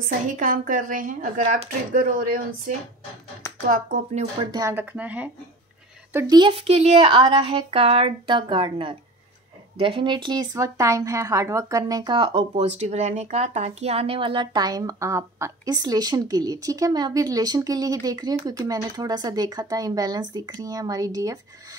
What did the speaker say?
सही काम कर रहे हैं। अगर आप ट्रिगर हो रहे हो उनसे तो आपको अपने ऊपर ध्यान रखना है। तो डीएफ के लिए आ रहा है card the gardener. Definitely इस वक्त टाइम है हार्डवर्क करने का और पॉजिटिव रहने का, ताकि आने वाला टाइम आप इस रिलेशन के लिए, ठीक है, मैं अभी रिलेशन के लिए ही देख रही हूँ क्योंकि मैंने थोड़ा सा देखा था इम्बैलेंस दिख रही है हमारी डीएफ।